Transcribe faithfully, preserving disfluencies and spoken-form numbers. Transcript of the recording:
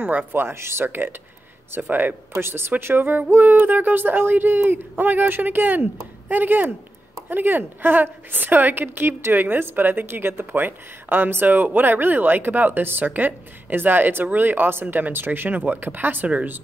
Flash circuit. So if I push the switch over, woo, there goes the L E D. Oh my gosh, and again, and again, and again. So I could keep doing this, but I think you get the point. Um, so what I really like about this circuit is that it's a really awesome demonstration of what capacitors